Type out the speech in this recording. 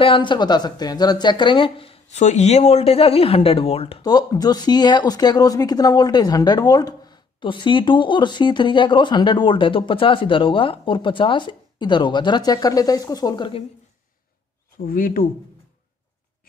Answer बता सकते हैं, जरा चेक करेंगे। सो ये वोल्टेज आ गई 100 वोल्ट, तो जो C है उसके अक्रॉस भी कितना वोल्टेज 100 वोल्ट, तो C2 और C3 के अक्रॉस 100 वोल्ट है, तो 50 इधर होगा और 50 इधर होगा। जरा चेक कर लेते हैं इसको सोल्व करके भी। V2।